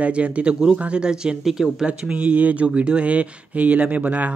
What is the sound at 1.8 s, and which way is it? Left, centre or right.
Speech, right.